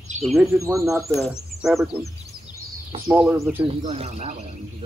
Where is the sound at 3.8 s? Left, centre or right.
Right.